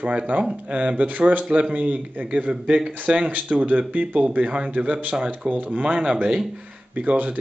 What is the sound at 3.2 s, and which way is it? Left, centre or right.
Speech, right.